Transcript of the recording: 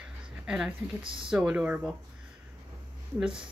And I think it's so adorable. This